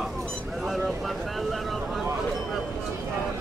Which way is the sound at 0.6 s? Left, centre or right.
Centre.